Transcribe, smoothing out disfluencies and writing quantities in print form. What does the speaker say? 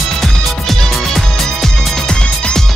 (no speech)